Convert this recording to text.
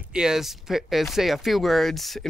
is say a few words.